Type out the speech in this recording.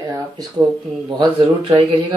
आप इसको बहुत ज़रूर ट्राई करिएगा।